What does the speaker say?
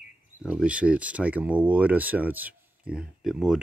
Obviously it's taken more water, so it's, you know, a bit more